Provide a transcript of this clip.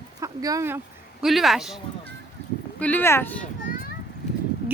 Ha, görmüyorum. Gulliver. Gulliver.